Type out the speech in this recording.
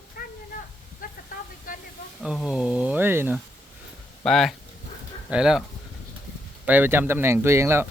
ขั้นอยู่เนาะก็ stop ไปก่อนเดี๋ยวบ่ โอ้โหเนาะ ไป ไปแล้ว ไปประจำตำแหน่งตัวเองแล้ว